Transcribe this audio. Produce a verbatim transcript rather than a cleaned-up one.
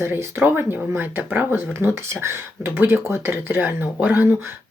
Зареєстровані, ви маєте право звернутися до будь-якого територіального органу.